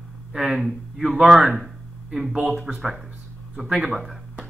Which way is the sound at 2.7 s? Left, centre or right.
Centre.